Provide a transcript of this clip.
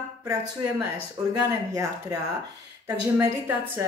Pracujeme s orgánem játra, takže meditace.